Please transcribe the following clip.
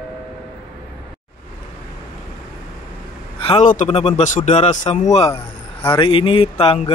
Halo teman-teman basudara semua. Hari ini tanggal